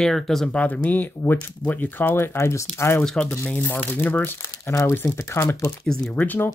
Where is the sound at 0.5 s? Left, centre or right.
Centre; by 3.0 s left.